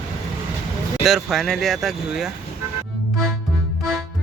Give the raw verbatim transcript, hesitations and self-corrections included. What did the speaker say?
तर फायनली आता घेऊया.